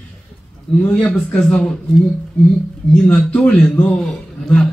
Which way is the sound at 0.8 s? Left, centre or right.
Centre.